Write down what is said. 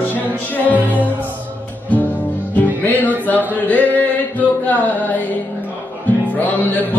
And chance. Minutes after they took I from the.